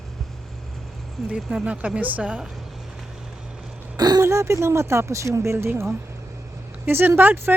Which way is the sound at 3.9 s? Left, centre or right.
Right.